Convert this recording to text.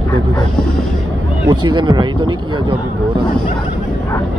देखो, उसी से लड़ाई तो नहीं किया जो अभी बोल रहा था।